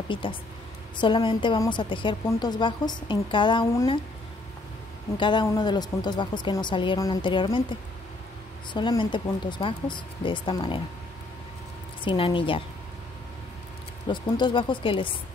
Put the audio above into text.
Solamente vamos a tejer puntos bajos en cada uno de los puntos bajos que nos salieron anteriormente. Solamente puntos bajos de esta manera, sin anillar. Los puntos bajos que les